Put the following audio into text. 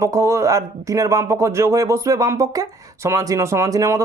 পক্ষ আর তিনের বাম পক্ষ যোগ হয়ে বসবে বাম পক্ষে, সমান চিহ্ন সমান চিহ্নের মতো।